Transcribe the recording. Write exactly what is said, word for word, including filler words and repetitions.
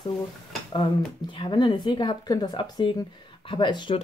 So, ähm, ja, wenn ihr eine Säge habt, könnt ihr das absägen, aber es stört